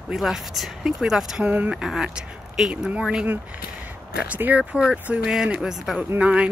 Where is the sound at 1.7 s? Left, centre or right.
Centre.